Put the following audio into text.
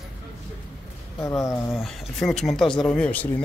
راه 2018 ضربه 120.